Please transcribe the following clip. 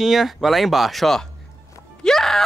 Vai lá embaixo, ó.